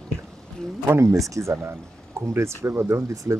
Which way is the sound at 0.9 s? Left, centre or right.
Right.